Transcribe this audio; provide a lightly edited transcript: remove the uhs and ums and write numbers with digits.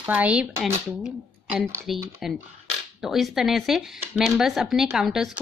5 and 2 and 3 and। तो इस तरह से मेंबर्स अपने काउंटर्स को।